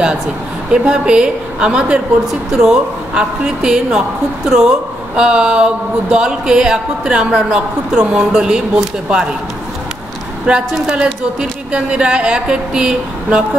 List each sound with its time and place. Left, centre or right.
0.7 s speech: centre
10.4 s speech: centre